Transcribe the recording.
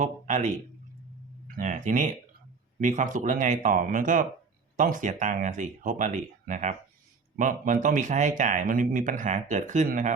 บอริ ทีนี้ มีความสุขแล้วไงต่อมันก็ต้องเสียตังค์อะสิพบอรินะครับ มันต้องมีค่าใช้จ่ายมันมีปัญหาเกิดขึ้นนะครับ